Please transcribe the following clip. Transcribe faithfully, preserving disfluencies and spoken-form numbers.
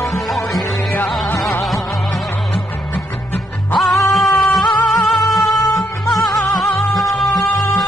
Moja.